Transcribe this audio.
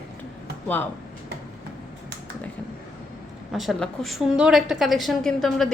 Wow, দেখেন মাশাআল্লাহ, খুব সুন্দর একটা কালেকশন কিন্তু আমরা।